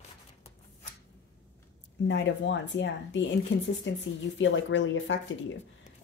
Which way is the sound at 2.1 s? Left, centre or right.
Left.